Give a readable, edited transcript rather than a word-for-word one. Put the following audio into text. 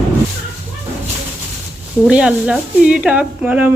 ওরে আল্লাহ, কি ডাক মারা।